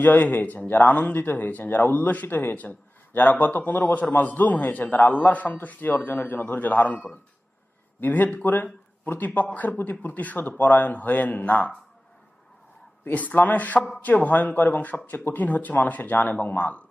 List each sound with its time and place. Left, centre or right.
0.0 s speech: left
13.1 s speech: left